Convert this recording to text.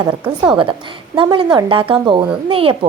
എല്ലാവർക്കും സ്വാഗതം. നമ്മളിന്ന് ഉണ്ടാക്കാൻ പോകുന്നത് നെയ്യപ്പം.